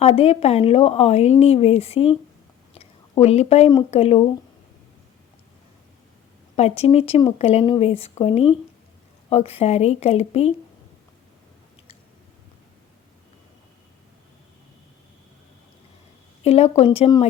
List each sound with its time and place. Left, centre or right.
0.0 s a woman's voice: left
6.6 s a woman's voice: left
16.4 s a woman's voice: left